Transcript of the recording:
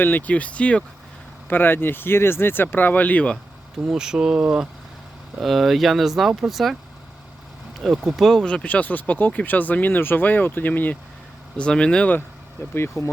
Пильників стійок передніх є різниця права-ліва, тому що я не знав про це. Купив вже під час розпаковки, під час заміни вже виявив, тоді мені замінили. Я поїхав.